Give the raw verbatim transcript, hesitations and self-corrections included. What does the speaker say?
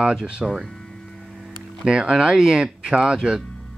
Charger, sorry. Now, an eighty amp charger.